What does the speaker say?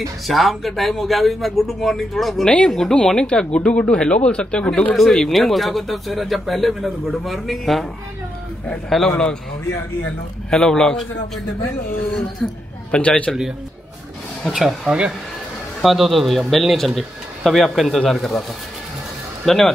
शाम का टाइम हो गया, अभी मैं गुड मॉर्निंग थोड़ा बोल। नहीं, गुड मॉर्निंग क्या, गुड्डू गुड्डू हेलो बोल सकते हो, गुड्डू गुड्डू इवनिंग बोल सकते हो। तब से जब पहले मिला तो गुड मॉर्निंग। हाँ, हेलो व्लॉग। अभी आ गई hello. Hello vlog. Panchayat चल रही है। अच्छा आ गया। हाँ दो दो भैया, बेल नहीं चल रही, तभी आपका इंतज़ार कर रहा था। धन्यवाद।